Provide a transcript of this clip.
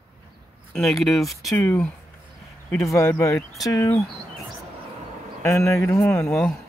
Negative 2, we divide by 2, and negative 1. Well,